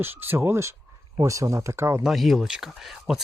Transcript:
Всього лиш ось вона така одна гілочка. Оце.